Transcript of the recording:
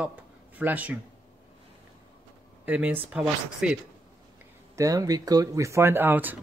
Flashing. It means power succeed. Then we find out.